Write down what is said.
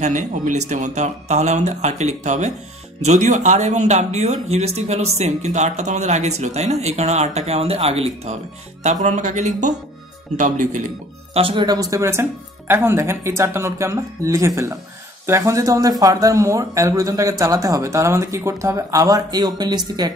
এখানে ওপেন লিস্টের মধ্যে, তাহলে আমাদের আর কে লিখতে হবে। যদিও আর এবং ডাব্লিউ এর heuristic value same, কিন্তু আরটা তো আমাদের আগে ছিল, তাই না? এই কারণে আরটাকে আমাদের আগে লিখতে হবে। তারপর আমরা কাকে লিখবো? ডব্লিউ কে লিখবো। তো আশা করি এটা বুঝতে পেরেছেন। এখন দেখেন এই চারটা নোডকে আমরা লিখে ফেললাম। তো এখন যেহেতু আমাদের ফার্দার মোর অ্যালগোরিদমটাকে চালাতে হবে, তাহলে আমাদের কি করতে হবে? আবার এই ওপেন লিস্ট থেকে।